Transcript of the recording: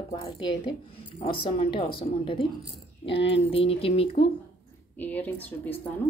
Quality అయితే అవసరం అంటే అవసరం ఉంటుంది. అండ్ దీనికి మీకు ఇయర్ రింగ్స్ చూపిస్తాను.